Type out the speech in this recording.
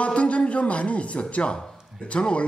좋았던 점이 좀 많이 있었죠. 저는 원래.